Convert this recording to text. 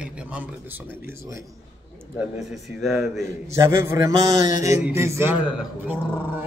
Quelques membres de son église, oui. La necesidad de J'avais vraiment un désir pour